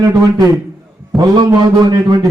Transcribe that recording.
పొల్లం వాగు అనేటువంటి.